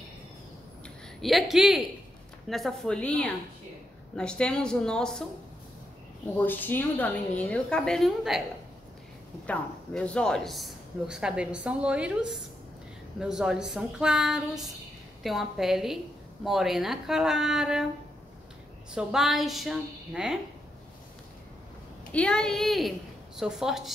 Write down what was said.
E aqui, nessa folhinha, nós temos o rostinho da menina e o cabelinho dela. Então, meus olhos, meus cabelos são loiros, meus olhos são claros, tenho uma pele morena clara, sou baixa, né? E aí, sou forte.